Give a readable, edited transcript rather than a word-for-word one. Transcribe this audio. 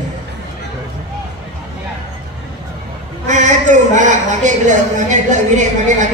Aduh, Mbak, lakè' ghellâ', lakè' ghellâ', binè' lakè' lakè'.